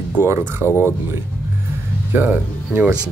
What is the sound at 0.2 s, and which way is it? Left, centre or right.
Speech, right.